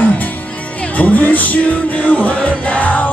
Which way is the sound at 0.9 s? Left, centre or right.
Left.